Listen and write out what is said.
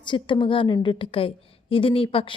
చిత్తముగా నుండుటకై ఇది నీ పక్ష.